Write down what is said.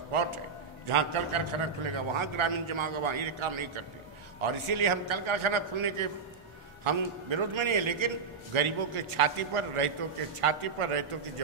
Spot है, जहाँ कल कारखाना खुलेगा वहाँ ग्रामीण जमा होगा, वहाँ ये काम नहीं करते। और इसीलिए हम कल कारखाना खुलने के हम विरोध में नहीं है, लेकिन गरीबों के छाती पर, रैयतों के छाती पर, रैयतों की।